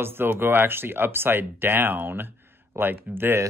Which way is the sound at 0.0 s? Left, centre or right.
Right.